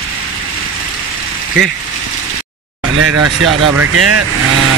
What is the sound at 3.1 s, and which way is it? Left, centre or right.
Speech, right.